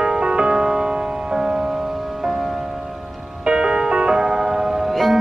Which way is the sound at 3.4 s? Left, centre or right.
Right.